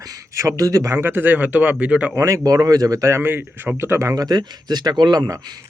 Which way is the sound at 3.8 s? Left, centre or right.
Right.